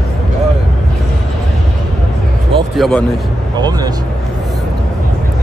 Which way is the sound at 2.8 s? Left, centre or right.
Centre.